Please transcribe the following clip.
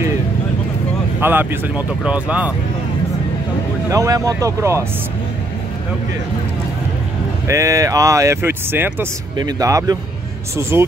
Olha lá a pista de motocross lá, ó. Não é motocross. É o quê? É a F800 BMW, Suzuki.